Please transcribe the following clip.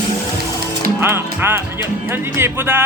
현진이 예쁘다.